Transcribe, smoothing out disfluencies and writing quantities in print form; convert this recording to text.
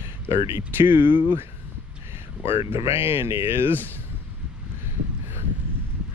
32, where the van is.